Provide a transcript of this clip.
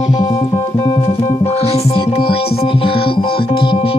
Vaan se pois se nauhoitin.